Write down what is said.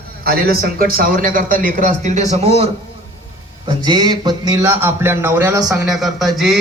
आलेलं संकट सावरण्याकरता लेकरं असतील ते समोर, पण जे पत्नीला आपल्या नवऱ्याला सांगण्याकरता जे.